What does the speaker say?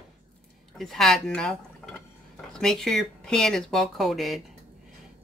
It's hot enough. Just make sure your pan is well coated.